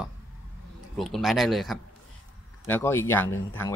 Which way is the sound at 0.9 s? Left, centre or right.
Centre.